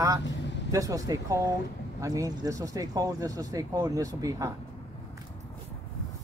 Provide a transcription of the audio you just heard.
Hot. This will stay cold. I mean, this will stay cold, this will stay cold, and this will be hot.